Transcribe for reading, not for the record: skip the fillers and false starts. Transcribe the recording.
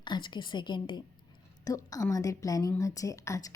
আজকে সেকেন্ড দিন, তো আমাদের প্ল্যানিং হচ্ছে আজকে।